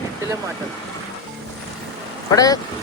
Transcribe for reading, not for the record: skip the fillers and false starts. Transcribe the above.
മാറ്റം ഇവിടെ.